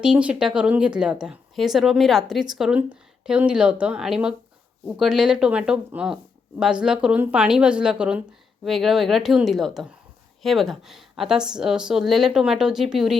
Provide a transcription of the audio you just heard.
3 शिट्ट्या करून घेतल्या होत्या. हे सर्व मी रात्रीच करून ठेवून दिलं होतं आणि मग उकडलेले टोमॅटो बाजूला करून, पाणी बाजूला करून वेगळं वेगळं ठेवून दिलं होतं. हे बघा, आता सोललेले टोमॅटोची प्युरी.